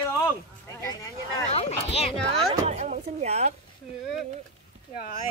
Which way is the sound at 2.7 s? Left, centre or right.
Right.